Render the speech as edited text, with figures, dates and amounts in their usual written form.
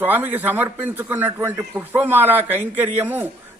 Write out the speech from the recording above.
స్వామికి సమర్పించుకున్నటువంటి పుష్పమాల కైంకర్యము.